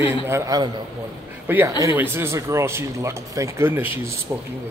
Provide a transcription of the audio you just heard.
I don't know. But yeah, anyways, this is a girl. She, thank goodness she's spoke English.